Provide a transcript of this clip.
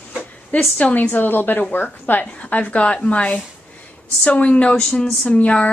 This still needs a little bit of work, but I've got my sewing notions, some yarn.